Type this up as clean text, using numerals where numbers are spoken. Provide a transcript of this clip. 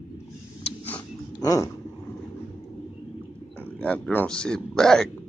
Goddamn sit back.